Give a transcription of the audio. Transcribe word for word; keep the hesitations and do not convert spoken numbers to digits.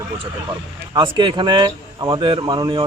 পৌঁছাতে পারবো। আজকে এখানে আমাদের মাননীয়।